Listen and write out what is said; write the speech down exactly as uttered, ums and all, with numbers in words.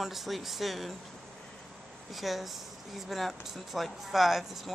To sleep soon because he's been up since like five this morning.